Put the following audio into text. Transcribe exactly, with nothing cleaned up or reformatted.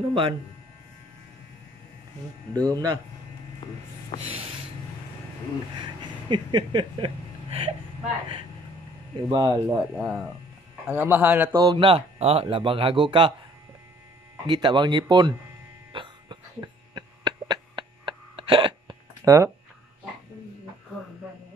Naman. Dum na. Bye. Balat ah. Ang amahan natuog na. Ah, labang hago ka. Gita bang ngipon. Ha?